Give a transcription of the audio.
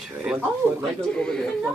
Okay. Oh, I didn't even know.